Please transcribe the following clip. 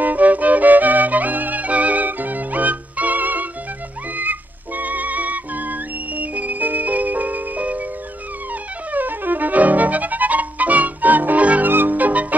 (no speech)